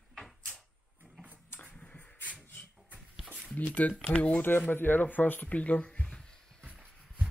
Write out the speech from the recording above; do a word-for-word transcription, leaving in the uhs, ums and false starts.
Lige den periode der med de allerførste biler.